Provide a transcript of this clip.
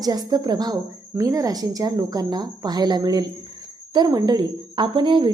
जास्त प्रभाव मीन राशींच्या लोकांना पाहायला मिळेल. तर मंडळी, आपण या